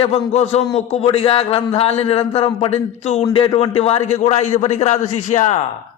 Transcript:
కోసం మొక్కుబడిగా గ్రంథాల్ని నిరంతరం పఠిస్తూ ఉండేటువంటి వారికి కూడా ఇది పనికిరాదు శిష్య.